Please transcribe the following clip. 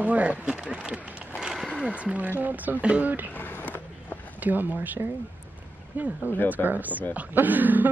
More. I want some more. I want some food. Do you want more, Sherry? Yeah. Oh, that's gross.